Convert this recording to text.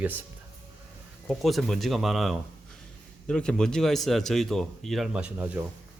겠습니다. 곳곳에 먼지가 많아요. 이렇게 먼지가 있어야 저희도 일할 맛이 나죠.